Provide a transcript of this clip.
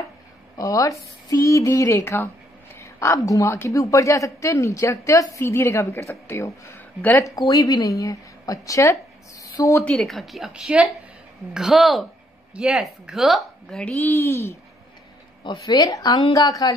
और सीधी रेखा। आप घुमा के भी ऊपर जा सकते हो, नीचे सकते हो और सीधी रेखा भी कर सकते हो, गलत कोई भी नहीं है। अक्षर सोती रेखा की अक्षर घ, यस घ घड़ी। और फिर अंगा खाली।